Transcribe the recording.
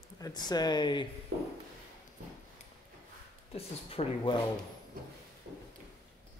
I'd say this is pretty well.